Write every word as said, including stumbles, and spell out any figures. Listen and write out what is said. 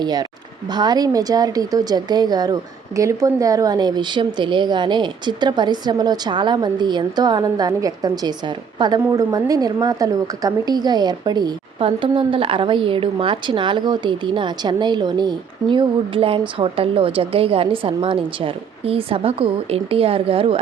అయ్యారు. భారీ మెజారిటీతో జగ్గయ్య గారు గెలుపొందారు అనే విషయం తెలియగానే చిత్ర పరిశ్రమలో చాలా మంది ఎంతో ఆనందాన్ని వ్యక్తం చేశారు. పదమూడు మంది నిర్మాతలు ఒక కమిటీగా ఏర్పడి పంతొమ్మిది వందల అరవై ఏడు మార్చి నాలుగవ తేదీన చెన్నైలోని new would lands హోటల్లో జగ్గయ్య గారిని సన్మానించారు. ఈ సభకు ఎన్టీఆర్ గారు.